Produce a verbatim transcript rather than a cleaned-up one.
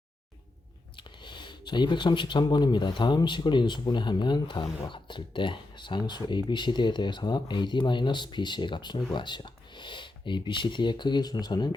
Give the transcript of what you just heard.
자, 이백삼십삼 번입니다. 다음 식을 인수분해하면 다음과 같을 때 상수 에이비씨디에 대해서 에이디 마이너스 비씨의 값을 구하시오. 에이비씨디의 크기 순서는